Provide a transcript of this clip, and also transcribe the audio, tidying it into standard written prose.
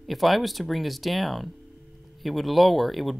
If I was to bring this down, it would lower, it would